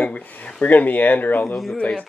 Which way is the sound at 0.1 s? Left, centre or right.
Left.